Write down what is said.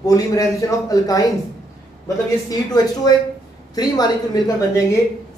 Polymerization of alkynes, मतलब ये C2H2 है, 3 मॉलिक्यूल मिलकर बन जाएंगे।